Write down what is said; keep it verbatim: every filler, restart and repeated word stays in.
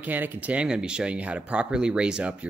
Mechanic, and today I'm gonna be showing you how to properly raise up your